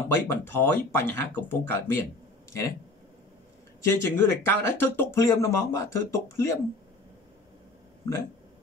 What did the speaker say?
ម្បីបន្ថយបញ្ហាកំពុងកើតមាន ឃើញទេ? ជាជំងឺដែលកើតហើយធ្វើទុកភ្លាមហ្មង បាទ ធ្វើទុកភ្លាមណា។